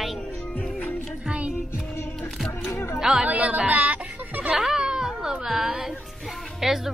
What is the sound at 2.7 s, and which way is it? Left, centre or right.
Speech, left.